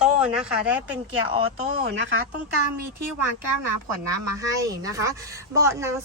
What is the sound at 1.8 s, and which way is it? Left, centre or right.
Speech, right.